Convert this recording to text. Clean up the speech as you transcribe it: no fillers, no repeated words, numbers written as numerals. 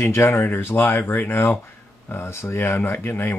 Generator's live right now, so yeah, I'm not getting any.